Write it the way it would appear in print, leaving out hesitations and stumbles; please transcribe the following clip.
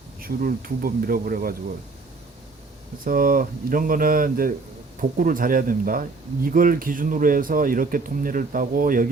줄을 두 번 밀어버려 가지고. 그래서 이런 거는 이제 복구를 잘해야 됩니다. 이걸 기준으로 해서 이렇게 톱니를 따고 여기.